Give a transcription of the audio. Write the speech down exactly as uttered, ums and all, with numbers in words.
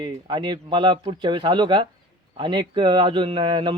आणि मला पुढच्या वेळेस आलो का अनेक अ, अजून नंबर.